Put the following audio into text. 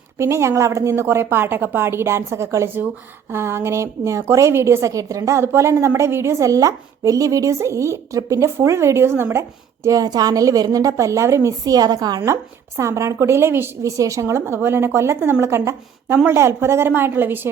പിന്നെ ഞങ്ങൾ അവിടെ നിന്ന് കുറേ പാട്ടൊക്കെ പാടി ഡാൻസൊക്കെ കളിച്ചു. അങ്ങനെ കുറേ വീഡിയോസൊക്കെ എടുത്തിട്ടുണ്ട്. അതുപോലെ തന്നെ നമ്മുടെ വീഡിയോസ് എല്ലാം വലിയ വീഡിയോസ്, ഈ ട്രിപ്പിന്റെ ഫുൾ വീഡിയോസ് നമ്മുടെ ചാനലിൽ വരുന്നുണ്ട്. അപ്പോൾ എല്ലാവരും മിസ് ചെയ്യാതെ കാണണം. സാമ്പ്രാണിക്കൊടിയിലെ വിശേഷങ്ങളും അതുപോലെ തന്നെ കൊല്ലത്ത് നമ്മൾ കണ്ട നമ്മളുടെ അത്ഭുതകരമായിട്ടുള്ള